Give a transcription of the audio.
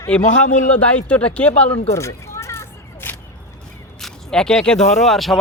এই মহামূল্য দায়িত্বটা কে পালন করবে? একে একে ধরো আর সবাই।